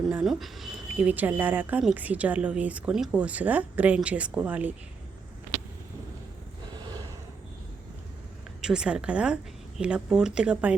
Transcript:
ఇవి చల్లారాక మిక్సీ జార్లో వేసుకొని కోర్సుగా గ్రైండ్ చేసుకోవాలి. చూసారు కదా, ఇలా పూర్తిగా పైన.